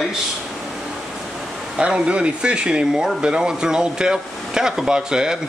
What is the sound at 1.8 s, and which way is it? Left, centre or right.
Speech, centre.